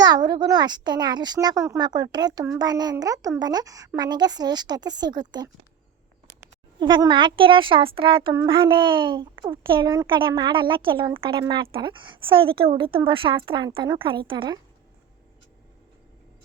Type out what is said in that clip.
ಅವ್ರಿಗೂ ಅಷ್ಟೇ ಅರಿಶಿನ ಕುಂಕುಮ ಕೊಟ್ಟರೆ ತುಂಬಾ ಅಂದರೆ ತುಂಬಾ ಮನೆಗೆ ಶ್ರೇಷ್ಠತೆ ಸಿಗುತ್ತೆ. ಇವಾಗ ಮಾಡ್ತಿರೋ ಶಾಸ್ತ್ರ ತುಂಬಾ ಕೆಲವೊಂದು ಕಡೆ ಮಾಡಲ್ಲ, ಕೆಲವೊಂದು ಕಡೆ ಮಾಡ್ತಾರೆ. ಸೊ ಇದಕ್ಕೆ ಉಡಿ ತುಂಬೋ ಶಾಸ್ತ್ರ ಅಂತಲೂ ಕರೀತಾರೆ.